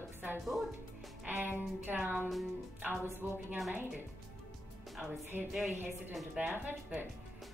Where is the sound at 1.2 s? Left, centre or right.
Right.